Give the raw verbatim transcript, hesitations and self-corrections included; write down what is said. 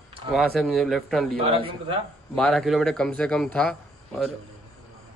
वहाँ से हमने लेफ्ट टर्न लिया, वहाँ से बारह किलोमीटर कम से कम था। और।